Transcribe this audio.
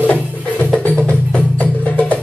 (no speech)